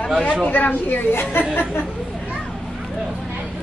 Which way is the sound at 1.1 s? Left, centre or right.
Left.